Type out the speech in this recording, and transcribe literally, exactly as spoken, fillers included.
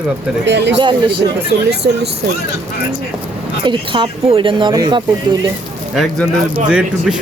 বিয়াল্লিশ। চল্লিশ চল্লিশ সাইজ। এটা খাপো, এটা নরম কাপড় দিলে। একজনের যে একটু বেশি।